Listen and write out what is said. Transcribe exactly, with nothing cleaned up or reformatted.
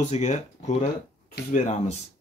O'ziga ko'ra tuz beramiz.